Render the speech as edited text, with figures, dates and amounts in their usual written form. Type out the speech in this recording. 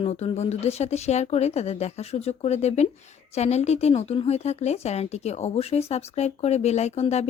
নতুন বন্ধুদের সাথে শেয়ার করে তাদের দেখার সুযোগ করে দেবেন। চ্যানেলটিতে নতুন হয়ে থাকলে চ্যানেলটিকে অবশ্যই সাবস্ক্রাইব করে বেল আইকন দাবিয়ে।